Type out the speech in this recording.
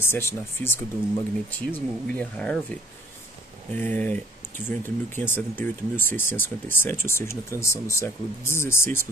XVII na física do magnetismo, William Harvey, que veio entre 1578 e 1657, ou seja, na transição do século XVI para o